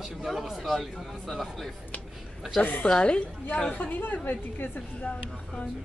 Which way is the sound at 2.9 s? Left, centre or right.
Left.